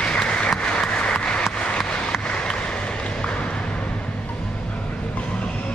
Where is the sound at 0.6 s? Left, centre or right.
Left.